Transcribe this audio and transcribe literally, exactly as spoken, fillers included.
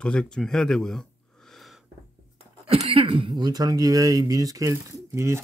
도색 좀 해야 되고요. 우연찮은 기회에 이 미니 스케일, 미니.